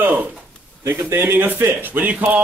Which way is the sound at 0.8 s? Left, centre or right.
Right.